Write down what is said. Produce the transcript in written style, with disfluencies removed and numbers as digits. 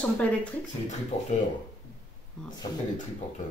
Sont pas électriques? C'est les triporteurs. Ça s'appelle les triporteurs.